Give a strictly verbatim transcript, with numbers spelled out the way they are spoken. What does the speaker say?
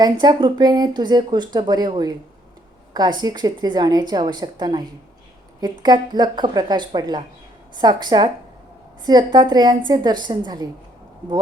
त्यांच्या कृपेने तुझे कुष्ठ बरे होईल. काशी क्षेत्री जाण्याची आवश्यकता नाही. इतक्यात लख्ख प्रकाश पडला. साक्षात श्री दत्तात्रेयांचे दर्शन झाले. बुवा.